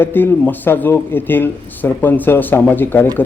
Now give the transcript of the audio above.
मस्साजोग येथील सरपंच, सामाजिक कार्यकर्ते.